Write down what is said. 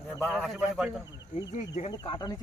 বা আশেপাশে বাড়িতে এই যে যেখানে কাটা নিচে।